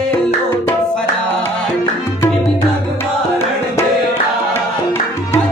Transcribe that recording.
लोक फराडी, इन डंग मारण दे आदी।